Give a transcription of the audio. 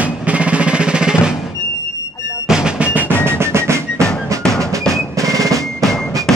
I love.